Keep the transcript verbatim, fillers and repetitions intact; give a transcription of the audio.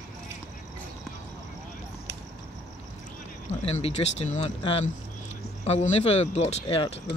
And be dressed in white. Um, I will never blot out the